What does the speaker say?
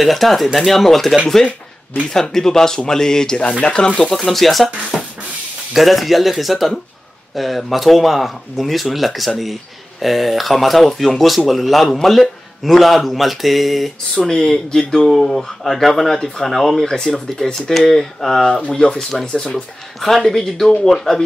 Taate namni amma walitti gad dhufee biyyi tan dhiba baasuu malee jedhaan akka nam tokko, akka nam siyaasa gadaa tiyyaallee keessatti anu matooma gumii sun hin lakkisanii kan mataa viongozi wal laaluu malee nu laaluu maltee. Suni jidduu gaavanaatiif kan Naomi kasiin of diqeessitee guyyaa ofiis baniisee sun dhufte. Kaan dhibii jidduu wal dhabii.